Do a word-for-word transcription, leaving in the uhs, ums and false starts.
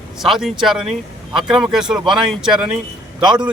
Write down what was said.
సాధించారని, అక్రమ కేసులు బనాయించారని, దాడులు.